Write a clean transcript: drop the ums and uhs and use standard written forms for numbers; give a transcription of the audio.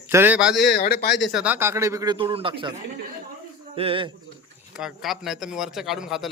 चल ए बाज, ए अडे पाय देशात हा, काकडे बिकडे तोडून टाकशात. ए ए, काप नाही तर मी वरच्या काढून खातले.